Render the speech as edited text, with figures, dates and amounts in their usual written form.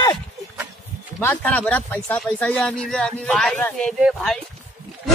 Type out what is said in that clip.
दिमाग खराब हो रहा है, पैसा पैसा ही एमीवे एमीवे कर रहा है। दे दे भाई।